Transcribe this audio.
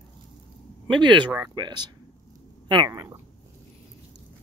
Maybe it is rock bass. I don't remember.